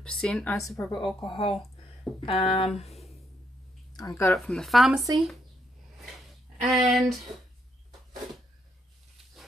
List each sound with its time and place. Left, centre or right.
0.0 s speech: centre; by 2.7 s left
3.9 s speech: centre
6.7 s speech: centre